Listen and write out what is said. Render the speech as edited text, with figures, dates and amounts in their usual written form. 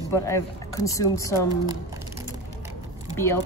But I've consumed some BL.